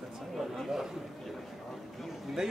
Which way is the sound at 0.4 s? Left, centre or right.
Centre.